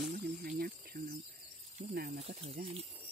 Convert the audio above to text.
Nó hai nhát sang năm lúc nào mà có thời gian.